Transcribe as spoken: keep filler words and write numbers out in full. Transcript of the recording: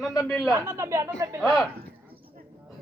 அண்ணன் தம்பி இல்ல. அண்ணன் தம்பி, அண்ணன் தம்பி. ஆ.